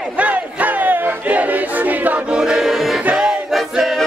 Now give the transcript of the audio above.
Hej, hej, kieliszki do góry, hej, wesele.